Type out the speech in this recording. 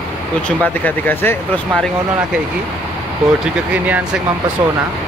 7433 sik, terus mari ngono lagi iki bodi kekinian sing mempesona.